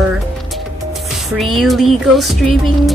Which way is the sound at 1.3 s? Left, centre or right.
Centre.